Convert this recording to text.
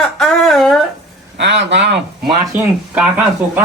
આ તારો માસી કાકા છોકરા.